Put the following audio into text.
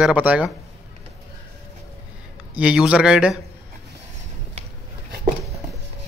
वगैरह बताएगा। ये यूज़र गाइड है।